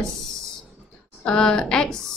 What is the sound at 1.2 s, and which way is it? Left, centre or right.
Speech, centre.